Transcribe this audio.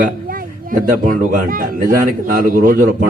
పెద్ద పండుగ అంటారు. నిజానికి 4 రోజుల పండుగ.